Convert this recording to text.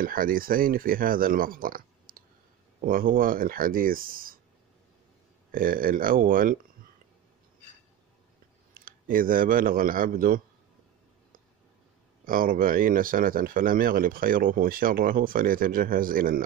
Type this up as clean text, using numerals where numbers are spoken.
الحديثين في هذا المقطع، وهو الحديث الأول: إذا بلغ العبد 40 سنة فلم يغلب خيره شره فليتجهز إلى النار.